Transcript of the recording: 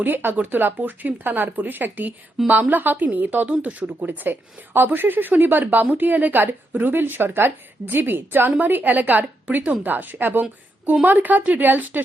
আগরতলা পশ্চিম থানার পুলিশ একটি মামলা হাতে নিয়ে তদন্ত শুরু করেছে। অবশেষে শনিবার বামুটি এলাকার রুবেল সরকার, জিবি চানমারি এলাকার প্রীতম দাস এবং কুমারঘাট রেল।